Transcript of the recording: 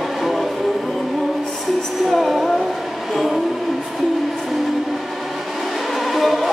Brother and one sister, don't speak to.